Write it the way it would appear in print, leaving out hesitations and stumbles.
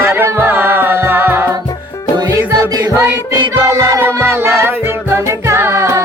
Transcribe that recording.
মালা, তুই যদি হইতি গলার মালা চিকন।